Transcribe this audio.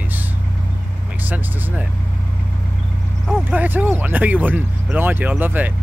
Makes sense, doesn't it? I won't play at all. I know you wouldn't, but I do. I love it.